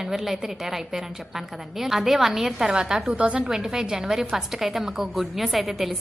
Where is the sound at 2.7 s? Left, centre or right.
Right.